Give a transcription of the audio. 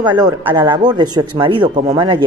Valor a la labor de su exmarido como manager.